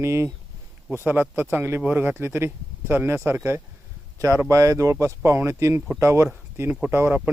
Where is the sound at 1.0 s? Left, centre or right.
Right.